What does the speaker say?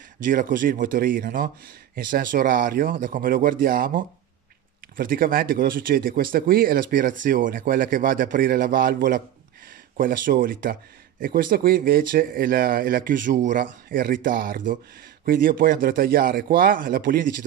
Gira così il motorino, no? In senso orario, da come lo guardiamo. Praticamente cosa succede? Questa qui è l'aspirazione, quella che va ad aprire la valvola, quella solita, e questa qui invece è la chiusura, è il ritardo. Quindi io poi andrò a tagliare qua la polina di